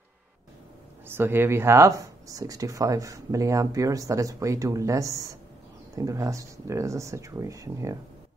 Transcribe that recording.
So here we have 65 milliamperes. That is way too less. I think there is a situation here.